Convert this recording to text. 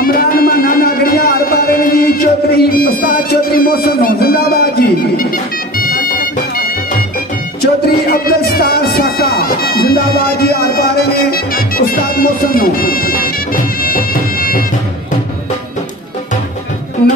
इमरान मन्ना नागरिया हर बारे जी चौधरी उस्ताद चौधरी मोहसिन जिंदाबाद जी। चौधरी अब्दुल सत्तार साका जिंदाबाद जी, हार पा रहे ने उस्ताद मोहसिन।